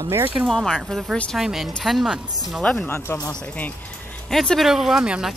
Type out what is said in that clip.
American Walmart for the first time in 10 months, in 11 months almost, I think. And it's a bit overwhelming, I'm not